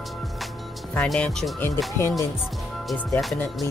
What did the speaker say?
Financial independence is definitely